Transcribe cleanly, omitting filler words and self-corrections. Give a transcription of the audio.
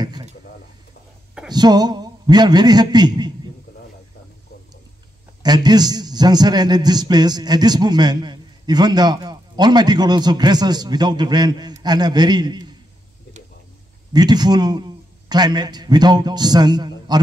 So we are very happy at this juncture and at this place, at this moment. Even the Almighty God also graces us without the rain and a very beautiful climate without sun.